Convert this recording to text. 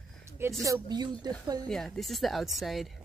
It's so beautiful. Yeah, this is the outside.